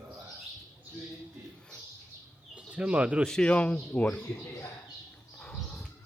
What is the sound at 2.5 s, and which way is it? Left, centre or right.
Speech, centre.